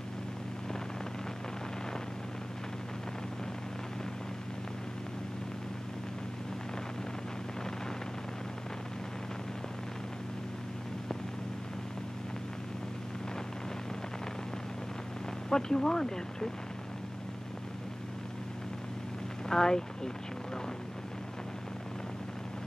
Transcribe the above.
What do you want, Astrid? I hate you, Roman.